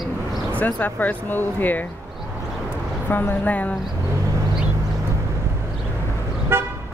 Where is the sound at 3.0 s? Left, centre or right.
Left.